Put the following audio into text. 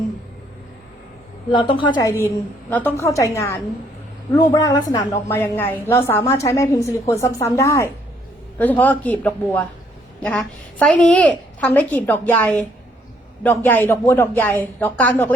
เราต้องเข้าใจดิน เราต้องเข้าใจงาน รูปร่างลักษณะมันออกมายังไง เราสามารถใช้แม่พิมพ์ซิลิโคนซ้ำๆได้ โดยเฉพาะกลีบดอกบัว นะคะ ไซส์นี้ทำได้กลีบดอกใหญ่ ดอกใหญ่ ดอกบัวดอกใหญ่ ดอกกลางดอกเล็ก